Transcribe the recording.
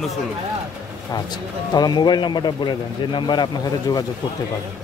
16। আচ্ছা, তাহলে মোবাইল নাম্বারটা বলে দেন, যে নাম্বারে আপনার সাথে যোগাযোগ করতে পারবেন।